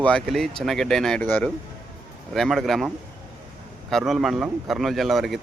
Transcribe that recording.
వాకిలి చిన్నగిడ్డయ్య నాయుడు గారు, రేమడ గ్రామం, కర్నూలు మండలం, కర్నూలు జిల్లా వారి.